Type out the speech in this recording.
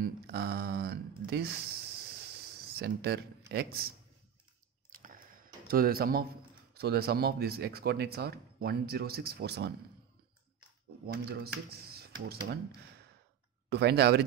This center x. So the sum of these x coordinates are 10647, 10647. To find the average